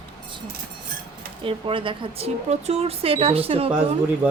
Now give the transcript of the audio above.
আচ্ছা, এরপরে দেখাচ্ছি প্রচুর সেট আসছে নতুন।